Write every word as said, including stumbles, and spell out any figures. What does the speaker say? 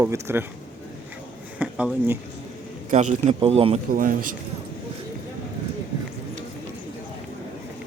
Відкрив. Але ні. Кажуть, не Павло Миколайович.